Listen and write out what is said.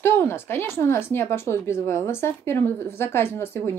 Что у нас? Конечно, у нас не обошлось без wellness. В первом заказе у нас его не